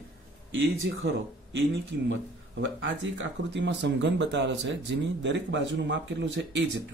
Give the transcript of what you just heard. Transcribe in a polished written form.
એ જે ખરો એની કિંમત. હવે આ જે એક આકૃતિમાં સમઘન બતાવેલો છે, જેની દરેક બાજુનું માપ કેટલું છે? એ જેટલું.